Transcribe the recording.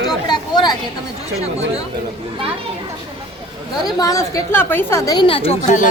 ચોપડા કોરા છે, તમે જોઈ શકો છો. ગરીબ માણસ કેટલા પૈસા દઈને ચોપડા.